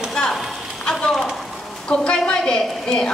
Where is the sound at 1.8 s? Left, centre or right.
Centre.